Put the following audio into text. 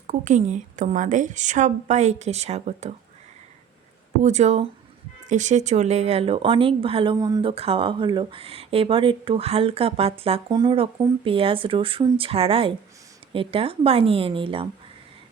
কুকিংয়ে তোমাদের সবাইকে স্বাগত। পুজো এসে চলে গেল, অনেক ভালো মন্দ খাওয়া হলো। এবার একটু হালকা পাতলা কোনো রকম পেঁয়াজ রসুন ছাড়াই এটা বানিয়ে নিলাম।